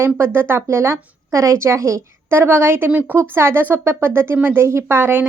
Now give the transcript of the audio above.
पद्धत आपल्याला करायची आहे. तर बघा, इथे मी खूप साध्या सोप्या पद्धतीमध्ये ही पारायण.